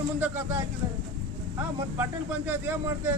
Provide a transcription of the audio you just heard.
ಮುಂದೆ ಕಸ ಹಾಕಿದ್ದಾರೆ. ಮತ್ತು ಪಟ್ಟಣ ಪಂಚಾಯತ್ ಏನು ಮಾಡ್ತಾ?